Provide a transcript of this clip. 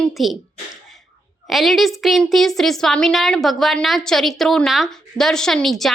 LED સ્ક્રીનથી Shri Swaminarayan ભગવાનના ચરિત્રોના દર્શનની.